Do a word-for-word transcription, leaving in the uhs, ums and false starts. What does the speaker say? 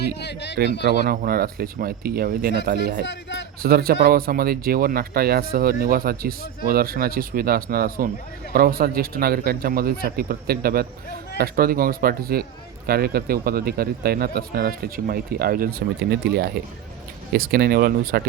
ही train रवाना होणार असल्याची माहिती यावेळी देण्यात आली आहे. सदरच्या प्रवासामध्ये जेवण, नाश्ता यासह निवासाची व दर्शनाची सुविधा असणार असून प्रवासात ज्येष्ठ नागरिकांच्या मदतीसाठी प्रत्येक डब्यात राष्ट्रवादी काँग्रेस पार्टीचे कार्यकर्ते व पदाधिकारी तैनात असणार असल्याची माहिती आयोजन समितीने दिली आहे. S K nine Yeola न्यूजसाठी.